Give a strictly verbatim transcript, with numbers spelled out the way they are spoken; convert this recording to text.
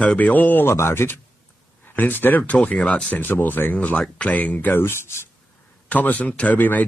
Toby all about it, and instead of talking about sensible things like playing ghosts, Thomas and Toby made